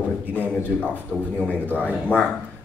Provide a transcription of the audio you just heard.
Die nemen natuurlijk af, daar hoef ik niet omheen te draaien. Maar